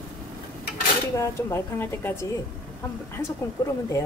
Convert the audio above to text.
소리가 좀 말캉할 때까지 한 소끔 끓으면 돼요.